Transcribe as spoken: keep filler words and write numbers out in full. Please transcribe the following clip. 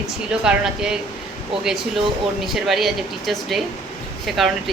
ছিল, কারণ আজকে ও গেছিলো ওর মিসের বাড়ি, আজকে টিচার্স ডে, সে কারণে।